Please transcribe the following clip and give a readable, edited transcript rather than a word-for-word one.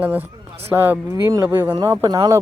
அந்த வீமில் போய் உட்காந்துரும். அப்போ நாலா.